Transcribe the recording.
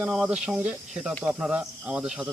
আমাদের সঙ্গে সেটা তো আপনারা আমাদের সাথে।